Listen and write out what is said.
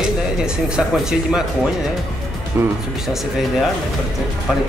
Né, essa quantia de maconha, né? Substância verdeada, né?